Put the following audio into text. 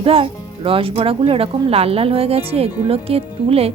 এবার রসবড়াগুলো এরকম লাল লাল হয়ে গেছে, এগুলোকে তুলে।